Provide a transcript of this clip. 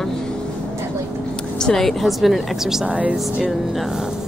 Tonight has been an exercise in